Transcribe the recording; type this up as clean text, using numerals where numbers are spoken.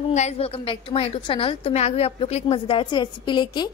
Guys, welcome back to my YouTube channel. तो मैं आ गई आप लोग के लिए एक मज़ेदार सी रेसिपी लेके।